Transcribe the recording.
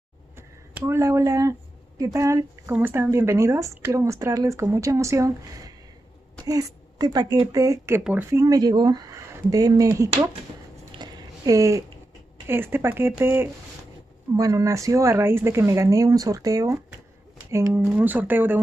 Hola, hola, ¿qué tal? ¿Cómo están? Bienvenidos. Quiero mostrarles con mucha emoción este paquete que por fin me llegó de México. Este paquete, bueno, nació a raíz de que me gané un sorteo, en un sorteo de